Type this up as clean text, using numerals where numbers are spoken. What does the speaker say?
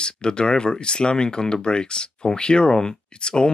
The driver is slamming on the brakes. From here on, it's all